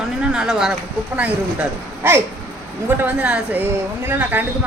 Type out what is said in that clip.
சொன்னீங்கன்னா நல்லா வர குப்பனா இருந்துட்டாரு. ஏய், உங்கள்கிட்ட வந்து நான் உன்னில நான் கண்டுக்க.